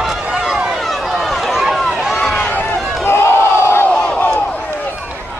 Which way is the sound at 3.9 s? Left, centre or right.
Centre.